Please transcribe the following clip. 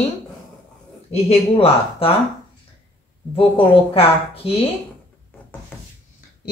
Irregular, tá? Vou colocar aqui.